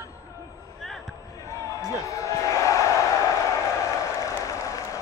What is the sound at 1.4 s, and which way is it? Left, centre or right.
Basketball bounce, left.